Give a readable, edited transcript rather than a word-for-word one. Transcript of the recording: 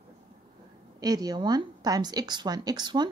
Area 1 times x1 x1.